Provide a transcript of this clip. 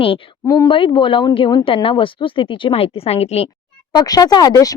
मुंबईत बोलावून घेऊन त्यांना वस्तुस्थितीची माहिती सांगितली. पक्षाचा आदेश.